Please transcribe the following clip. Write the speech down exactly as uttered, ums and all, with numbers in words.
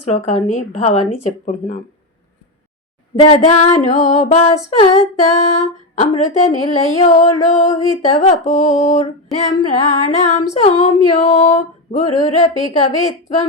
శ్లోకాన్ని, భావాన్ని చెప్పుకుంటున్నాం. దదానో భాస్వత అమృత నిలయో లోహితవపూర్ నమ్రాణాం సౌమ్యో గురురపి కవిత్వం.